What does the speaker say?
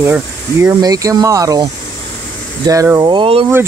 Year, make, and model that are all original.